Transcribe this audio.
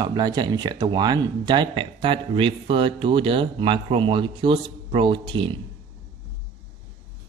Belajar in chapter 1, dipeptide refer to the macromolecules protein.